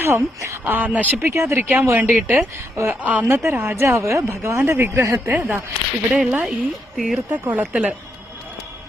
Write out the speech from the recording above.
നശിപ്പിക്കാതിരിക്കാൻ വേണ്ടിയിട്ട് അന്നത്തെ രാജാവ് ഭഗവാന്റെ വിഗ്രഹത്തെ ദാ ഇവിടെയുള്ള ഈ തീർത്ഥക്കുളത്തില്.